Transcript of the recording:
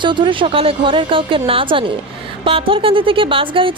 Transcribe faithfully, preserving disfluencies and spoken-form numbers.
চৌধুরী সকালে ঘরের কাউকে না জানিয়ে পাথারকান্দি থেকে বাস গাড়িতে।